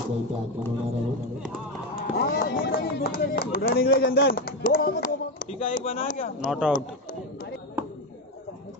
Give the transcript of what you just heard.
इथे आगमन होणार आहे. गुड रनिंग रे चंदन. ठीक है, एक बना क्या? Not out.